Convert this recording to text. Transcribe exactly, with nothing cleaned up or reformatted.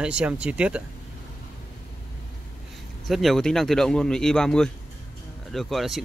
Hãy xem chi tiết ạ. Rất nhiều cái tính năng tự động luôn. i ba mươi được gọi là xịn.